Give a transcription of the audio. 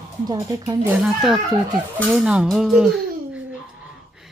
Giờ tới con giờ nó tôi từ thì thế nào.